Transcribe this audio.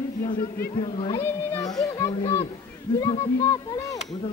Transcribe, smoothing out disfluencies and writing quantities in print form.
Bien avec le Père Noël. Allez, Nina, tu le rattrapes, tu la rattrapes, allez.